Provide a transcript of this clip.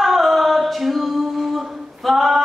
Too far.